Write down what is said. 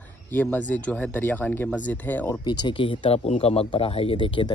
ये मस्जिद जो है दरिया खान की मस्जिद है और पीछे की ही तरफ उनका मकबरा है। ये देखिए।